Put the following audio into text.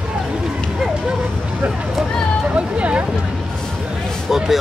Ope.